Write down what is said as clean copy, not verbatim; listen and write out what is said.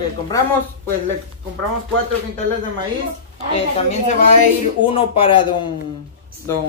Compramos, pues le compramos 4 quintales de maíz. También se va a ir uno para don.